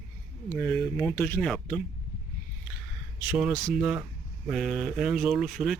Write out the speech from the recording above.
Montajını yaptım. Sonrasında en zorlu süreç.